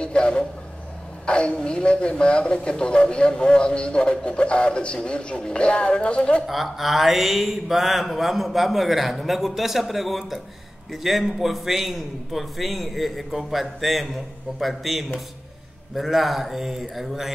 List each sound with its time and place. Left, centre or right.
0.0 s speech: left
6.4 s speech: centre